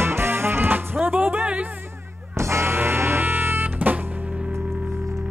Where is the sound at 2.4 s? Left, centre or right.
Right.